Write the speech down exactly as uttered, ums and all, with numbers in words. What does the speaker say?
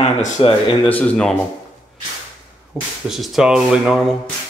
To say, and this is normal. This is totally normal.